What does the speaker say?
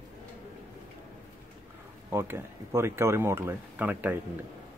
Okay, ഇപ്പോൾ recovery മോഡിൽ connect ആയിട്ടുണ്ട്.